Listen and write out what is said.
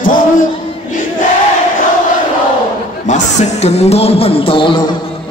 Mahse kan dawn hman tawh lo.